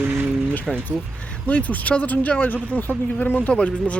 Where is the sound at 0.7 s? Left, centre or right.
Centre.